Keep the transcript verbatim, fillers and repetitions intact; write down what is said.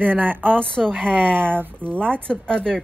Then I also have lots of other